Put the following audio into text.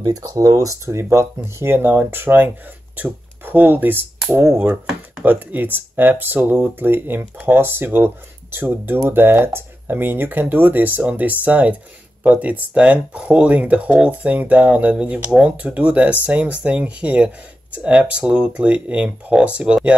Bit close to the button here. Now I'm trying to pull this over, but it's absolutely impossible to do that. I mean, you can do this on this side, but it's then pulling the whole thing down, and when you want to do that same thing here, it's absolutely impossible. Yeah,